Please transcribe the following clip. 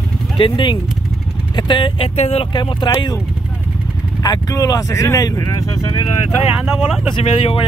Kendín, este es de los que hemos traído al Club de los Asesineros. Mira esa cenita. Anda volando si me dijo.